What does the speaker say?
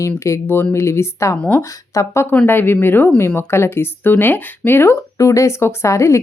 Cake, bone meal ఇవి ఇస్తాము. తప్పకుండా ఇవి మీరు మీ మొక్కలకి ఇస్తూనే మీరు 2 డేస్కి ఒకసారి.